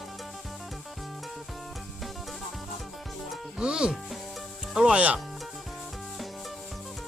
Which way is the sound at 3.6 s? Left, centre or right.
Right.